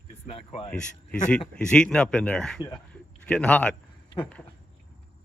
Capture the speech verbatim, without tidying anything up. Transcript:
It's not quiet. He's, he's, heat, he's heating up in there. Yeah. It's getting hot.